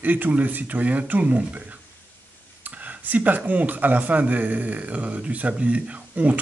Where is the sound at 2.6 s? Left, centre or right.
Right.